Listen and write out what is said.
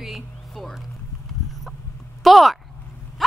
3, 4. 4.